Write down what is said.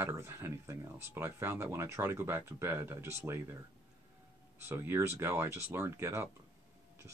Than anything else. But I found that when I try to go back to bed, I just lay there. So years ago, I just learned, get up. Just